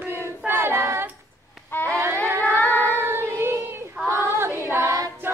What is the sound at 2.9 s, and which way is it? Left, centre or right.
Child singing, right.